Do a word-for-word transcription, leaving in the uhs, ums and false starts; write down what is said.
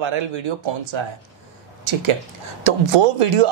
Viral video कौन सा है, ठीक है। तो वो वीडियो।